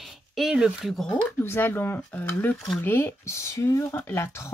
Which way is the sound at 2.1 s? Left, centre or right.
Left.